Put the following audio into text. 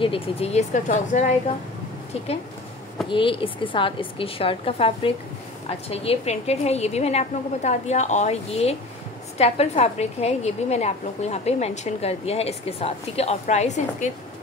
ये देख लीजिए, ये इसका ट्राउज़र आएगा, ठीक है। ये इसके साथ इसकी शर्ट का फैब्रिक। अच्छा, ये प्रिंटेड है, ये भी मैंने आप लोगों को बता दिया। और ये स्टेपल फैब्रिक है, ये भी मैंने आप लोगों को यहाँ पे मेंशन कर दिया है इसके साथ, ठीक है। और प्राइस इसके।